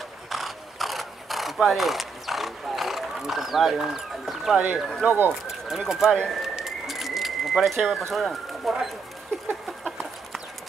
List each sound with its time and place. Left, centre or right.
0.3 s a sound: centre
5.0 s speech: right
5.7 s speech: centre
6.2 s bird: centre
8.1 s speech: centre
9.8 s chicken: centre